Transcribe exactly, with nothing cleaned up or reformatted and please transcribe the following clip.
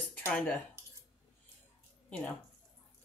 Trying to, you know,